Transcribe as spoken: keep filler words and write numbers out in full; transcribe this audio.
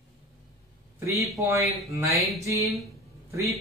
three point nineteen, three.